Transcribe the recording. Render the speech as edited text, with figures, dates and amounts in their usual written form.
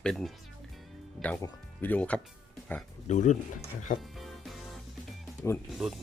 เป็น ดังวิดีโอครับ ดูรุ่นนะครับ รุ่น